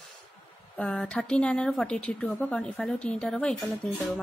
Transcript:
39 আৰু 43টো হ'ব, কাৰণ ইফালেও তিনিটা ৰ'ব, ইফালেও তিনিটা ৰ'ব।